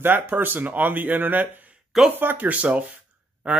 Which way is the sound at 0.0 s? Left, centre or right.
Right.